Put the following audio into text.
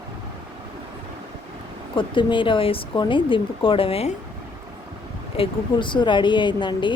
కొత్తిమీర వేసుకొని దింపుకోవడమే. ఎగ్గు పులుసు రెడీ అయిందండి.